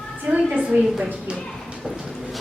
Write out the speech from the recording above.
Цілуйте своїх батьків.